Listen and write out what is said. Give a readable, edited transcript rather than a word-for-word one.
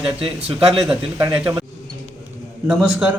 ज्याचे स्वीकारले जातील, कारण याच्यामध्ये नमस्कार.